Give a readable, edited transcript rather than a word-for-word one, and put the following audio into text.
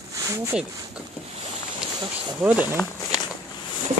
I don't think crush the hood any.